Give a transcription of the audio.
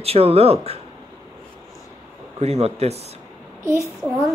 Picture look? 그림 어땠어? It's.